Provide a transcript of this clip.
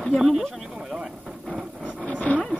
Я могу? Ни о чем не думай, давай. Снимать?